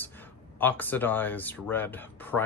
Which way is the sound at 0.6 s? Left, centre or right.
Centre.